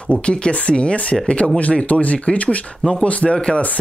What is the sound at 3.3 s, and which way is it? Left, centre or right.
Speech, left.